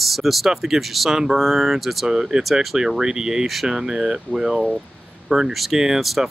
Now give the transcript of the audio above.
The stuff that gives you sunburns. It's actually a radiation. It will burn your skin, stuff.